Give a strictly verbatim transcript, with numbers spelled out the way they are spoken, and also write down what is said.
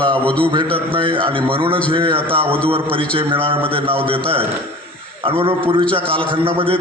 वधू भेटत नाही आणि म्हणूनच हे आता वधूवर परिचय मेळाव्यामध्ये नाव देत आहेत. आणि म्हणून पूर्वीच्या कालखंडामध्ये.